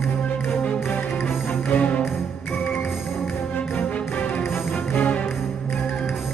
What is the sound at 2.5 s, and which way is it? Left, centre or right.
Music, left.